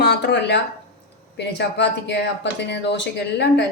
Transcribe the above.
മാത്രമല്ല, പിന്നെ ചപ്പാത്തിക്ക്, അപ്പത്തിന്, ദോശയ്ക്കെല്ലാം.